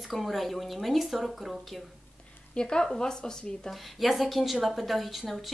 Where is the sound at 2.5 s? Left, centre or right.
Left.